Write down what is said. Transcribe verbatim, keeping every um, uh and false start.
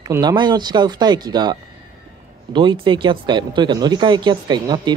この名前の違うに駅が同一駅扱い、というか乗り換え駅扱いになっている。